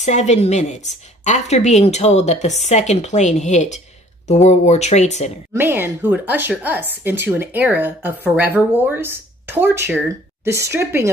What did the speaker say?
7 minutes after being told that the second plane hit the World Trade Center. A man who would usher us into an era of forever wars, torture, the stripping